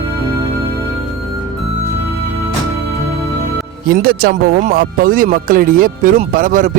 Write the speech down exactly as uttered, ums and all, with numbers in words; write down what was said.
இந்த சம்பவம் அப்பகுதி மக்களிடையே பெரும் பரபரப்பை.